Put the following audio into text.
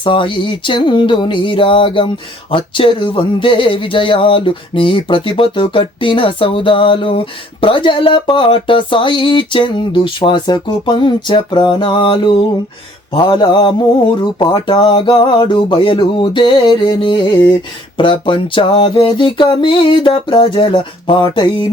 సాయి చందు నీరాగం, అచ్చెరు వందే విజయాలు నీ ప్రతిభతో కట్టిన సౌదాలు, ప్రజల పాట సాయి చందు శ్వాసకు పంచ ప్రాణాలు, పాలమూరు పాటాగాడు బయలుదేరెనే ప్రపంచ వేదిక మీద ప్రజల పాటై.